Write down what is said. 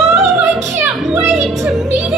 Oh, I can't wait to meet